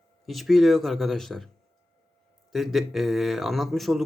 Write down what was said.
Hiçbir hile yok arkadaşlar. Anlatmış olduk.